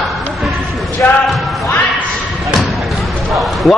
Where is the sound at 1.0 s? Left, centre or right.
Centre.